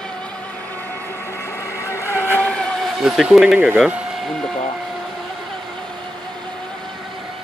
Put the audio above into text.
Das ist die gute Länge, gell? Wunderbar.